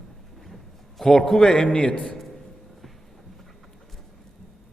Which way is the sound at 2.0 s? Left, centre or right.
Centre.